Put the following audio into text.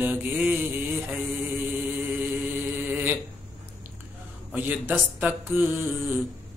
लगे है। और ये दस्तक।